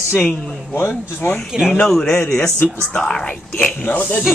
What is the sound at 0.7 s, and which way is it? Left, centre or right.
Speech, left.